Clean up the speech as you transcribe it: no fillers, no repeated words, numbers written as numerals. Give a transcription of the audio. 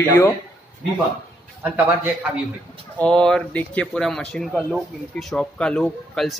Video. અને તમારે જે ખાવી હોય। और देखिए पूरा मशीन का लुक, इनकी शॉप का लुक। कल से।